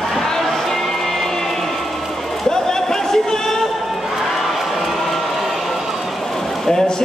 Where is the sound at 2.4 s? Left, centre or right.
Centre.